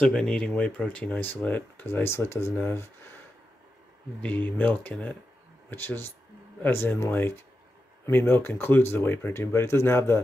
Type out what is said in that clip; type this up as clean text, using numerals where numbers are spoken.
I've been eating whey protein isolate because isolate doesn't have the milk in it, which is as in like, I mean, milk includes the whey protein, but it doesn't have the